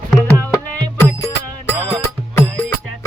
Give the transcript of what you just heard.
लावलंय बटन.